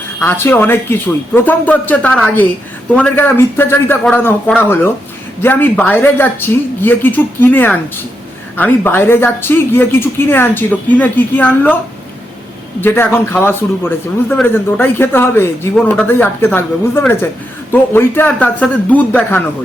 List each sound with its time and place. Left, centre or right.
0.2 s a man's voice: centre
12.8 s a man's voice: centre